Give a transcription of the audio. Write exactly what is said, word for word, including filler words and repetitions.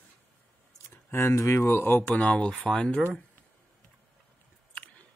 And we will open our Finder.